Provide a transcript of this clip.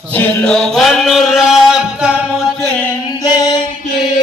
సిలువను రక్తము చిందించి.